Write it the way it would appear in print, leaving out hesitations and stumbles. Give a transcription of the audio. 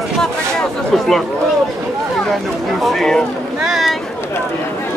Ainda não conhecia.